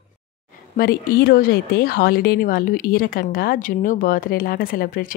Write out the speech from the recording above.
మరి ఈ రోజైతే హాలిడేని వాళ్ళు ఈ రకంగా జున్ను బర్త్డే లాగా సెలబ్రేట్.